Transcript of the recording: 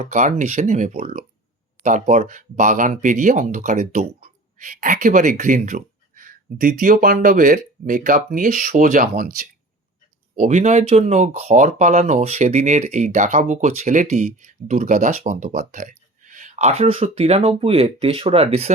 কার্নিশে নেমে পড়ল। তারপর বাগান পেরিয়ে অন্ধকারে দৌড়, একেবারে গ্রিন রুম। দ্বিতীয় পাণ্ডবের মেকআপ নিয়ে সোজা মঞ্চে। অভিনয়ের জন্য ঘর পালানো সেদিনের এই ডাকাবুকো ছেলেটি দুর্গাদাস বন্দ্যোপাধ্যায়। 1893-এর 3রা ডিসেম্বর।